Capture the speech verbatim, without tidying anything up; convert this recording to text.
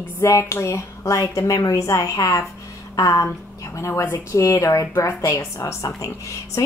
Exactly like the memories I have um, yeah, when I was a kid or at birthday or, or something. So.